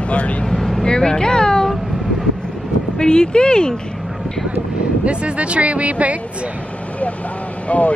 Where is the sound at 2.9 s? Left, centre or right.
Left.